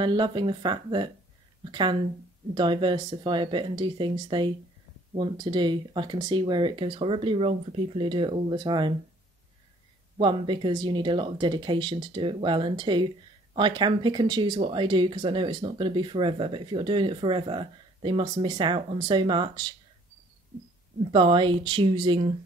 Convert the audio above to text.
I'm loving the fact that I can diversify a bit and do things they want to do. I can see where it goes horribly wrong for people who do it all the time. One, because you need a lot of dedication to do it well, and two, I can pick and choose what I do because I know it's not going to be forever. But if you're doing it forever, they must miss out on so much by choosing.